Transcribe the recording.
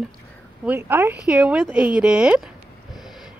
We are here with Aiden.